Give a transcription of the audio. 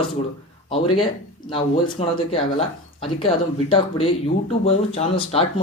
ಅವರಿಗೆ ನಾವು ಹೋಲ್ಸ್ಕೊಳೋದಕ್ಕೆ ಆಗಲ್ಲ. ಅದಕ್ಕೆ ಅದನ್ನು ಬಿಟ್ಟಾಕ್ಬಿಡಿ. YouTuber channel start.